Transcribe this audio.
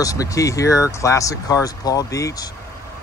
Chris McKee here, Classic Cars Palm Beach.